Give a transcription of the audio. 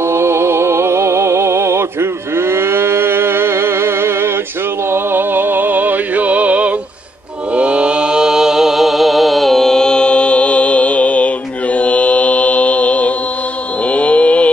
Вечная.